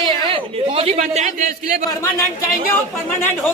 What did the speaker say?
फौजी बनते हैं देश के लिए, परमानेंट चाहेंगे और परमानेंट हो।